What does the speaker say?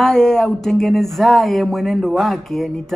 Naye autengenezaye mwenendo wake.